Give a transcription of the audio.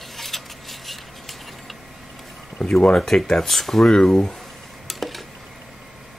And you want to take that screw.